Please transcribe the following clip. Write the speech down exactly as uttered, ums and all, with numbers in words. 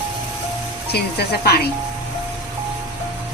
चिंचेचं पाणी.